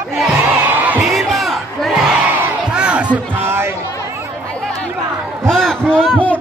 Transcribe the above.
ผีบ้า ท่าสุดท้าย ถ้าครูพูด